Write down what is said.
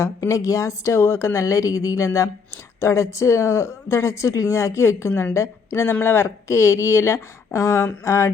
പിന്നെ gas stove ഒക്കെ നല്ല രീതിയിൽ തുടച്ച് തുടച്ച് ക്ലീനാക്കി വെക്കുന്നുണ്ട്. പിന്നെ നമ്മളെ വർക്ക് ഏരിയയിൽ.